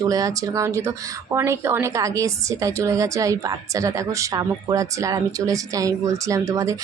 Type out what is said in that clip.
চলে যাচ্ছিলো, কারণ যেহেতু অনেকে অনেক আগে এসছে তাই চলে গেছে। আর এই বাচ্চাটা দেখো শামুক কুড়াচ্ছিল, আর আমি চলে এসেছি। আমি বলছিলাম তোমাদের।